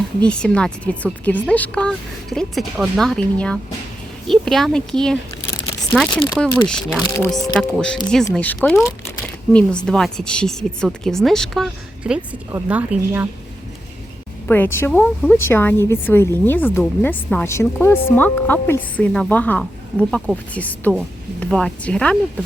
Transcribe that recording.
18% знижка, 31 гривня. І пряники з начинкою вишня. Ось також зі знижкою, мінус 26% знижка, 31 гривня. Печиво Лучані від своєї лінії здобне з начинкою, смак апельсина. Вага в упаковці 120 грамів.